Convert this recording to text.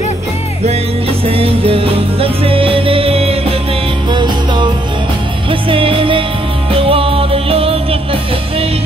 Strangest angels dancing in the deepest ocean, glistening in the water, you're just like a dream.